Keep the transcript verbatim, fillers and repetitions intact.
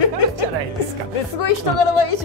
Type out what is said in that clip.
じゃないですか。ですごい人柄はいいし。